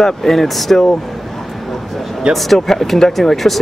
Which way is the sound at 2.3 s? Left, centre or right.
Centre.